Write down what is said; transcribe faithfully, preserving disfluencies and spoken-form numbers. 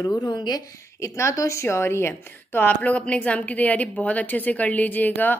जरूर होंगे, इतना तो श्योर ही है। तो आप लोग अपने एग्जाम की तैयारी बहुत अच्छे से कर लीजिएगा।